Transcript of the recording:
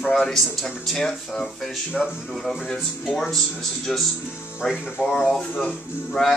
Friday, September 10th. I'm finishing up and doing overhead supports. This is just breaking the bar off the rack.